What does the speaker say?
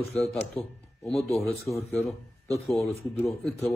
Laga qaato ummadda oo layska horkeeno, dadka oo laysku diro intaba.